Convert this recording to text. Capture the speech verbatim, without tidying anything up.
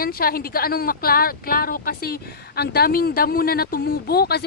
Siya, hindi gaanong maklaro kasi ang daming damo na natumubo kasi.